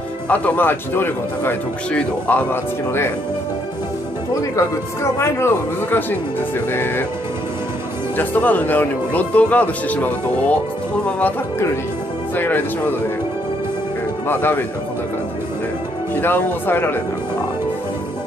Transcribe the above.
あとまあ機動力の高い特殊移動、アーマー付きのね、とにかく捕まえるのが難しいんですよね。ジャストガードになるにもロッドをガードしてしまうと、そのままタックルにつなげられてしまうので、まあダメージはこんな感じですね。被弾を抑えられるのか。